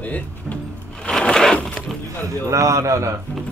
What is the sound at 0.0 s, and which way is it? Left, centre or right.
Speech, left.